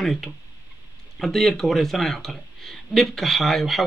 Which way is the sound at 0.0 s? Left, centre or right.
Centre.